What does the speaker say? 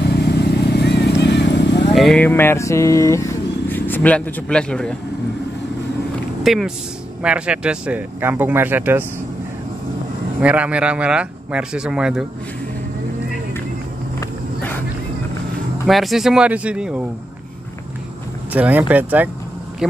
Mercy 917 lur ya. Tims Mercedes ya, kampung Mercedes. Merah merah merah, Mercy semua itu. Mercy semua di sini. Oh. Jalannya becek. Ki.